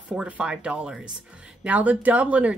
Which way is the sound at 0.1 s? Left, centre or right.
Centre.